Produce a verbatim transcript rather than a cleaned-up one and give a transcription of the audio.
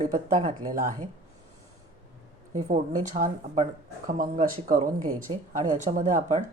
कढीपत्ता घातलेला आहे. ही फोडणी छान आपण खमंग अशी करून घ्यायची आणि याच्यामध्ये आपण.